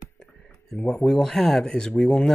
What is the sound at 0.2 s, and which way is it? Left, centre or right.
Speech, centre.